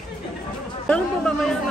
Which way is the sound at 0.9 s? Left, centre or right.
Centre.